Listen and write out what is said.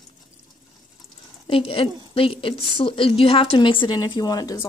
You have to mix it in if you want it dissolved.